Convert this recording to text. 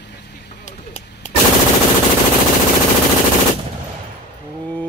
Ooh.